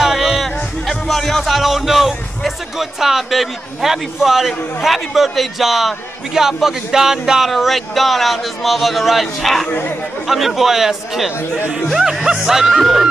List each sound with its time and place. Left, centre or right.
0.0 s a man's voice: centre
9.7 s speech: left
10.2 s a man's voice: centre